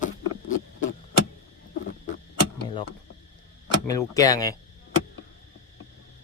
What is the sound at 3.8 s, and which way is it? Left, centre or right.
Speech, centre.